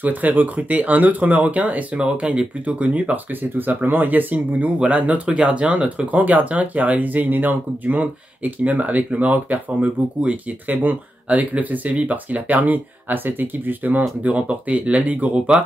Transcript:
Souhaiterait recruter un autre Marocain, et ce Marocain il est plutôt connu parce que c'est tout simplement Yassine Bounou, voilà notre gardien, notre grand gardien qui a réalisé une énorme Coupe du Monde et qui même avec le Maroc performe beaucoup et qui est très bon avec le FC Séville parce qu'il a permis à cette équipe justement de remporter la Ligue Europa.